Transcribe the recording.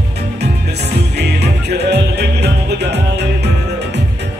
Le sourire et le cœur brûlant, regard révélateur.